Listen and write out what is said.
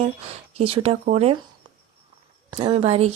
কিছুটা করে আমি বাড়ি।